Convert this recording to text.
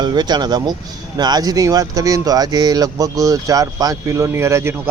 વેચાણા હતા અમુક. ને આજની વાત કરીએ ને તો આજે લગભગ 4-5 પિલોની હરાજીનું.